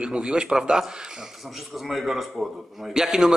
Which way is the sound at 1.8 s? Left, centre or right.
Centre.